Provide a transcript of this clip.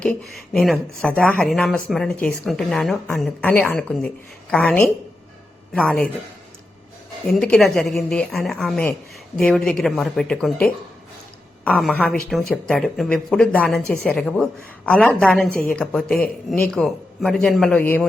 నేను సదా హరినామస్మరణ చేసుకుంటున్నాను అని అనుకుంది. కానీ రాలేదు. ఎందుకు ఇలా జరిగింది అని ఆమె దేవుడి దగ్గర మొరపెట్టుకుంటే ఆ మహావిష్ణువు చెప్తాడు, నువ్వెప్పుడు దానం చేసి ఎరగవు, అలా దానం చేయకపోతే నీకు మరుజన్మలో ఏము.